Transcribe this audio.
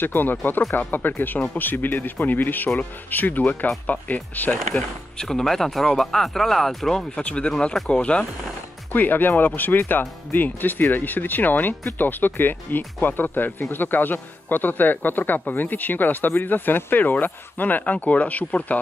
Secondo al 4K, perché sono possibili e disponibili solo sui 2K e 7. Secondo me è tanta roba. Ah, tra l'altro vi faccio vedere un'altra cosa. Qui abbiamo la possibilità di gestire i 16 noni piuttosto che i 4 terzi. In questo caso 4K 25, la stabilizzazione per ora non è ancora supportata.